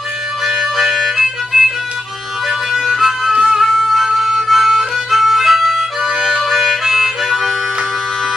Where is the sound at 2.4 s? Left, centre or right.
Centre.